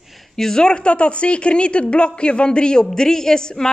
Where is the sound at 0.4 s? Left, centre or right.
Centre.